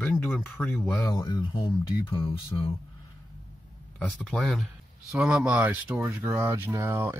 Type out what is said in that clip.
Been doing pretty well in Home Depot, so that's the plan. So I'm at my storage garage now,